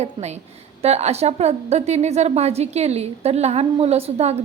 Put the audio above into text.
येत नाही. तर अशा पद्धतीने जर भाजी केली तर लहान मुलंसुद्धा.